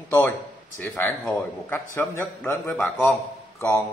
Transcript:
Tôi sẽ phản hồi một cách sớm nhất đến với bà con. Còn.